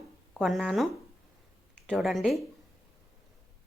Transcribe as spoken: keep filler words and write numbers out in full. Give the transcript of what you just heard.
కొన్నాను. చూడండి.